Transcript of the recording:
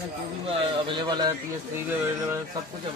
2 भी अवेलेबल है, PS3 भी अवेलेबल है, सब कुछ।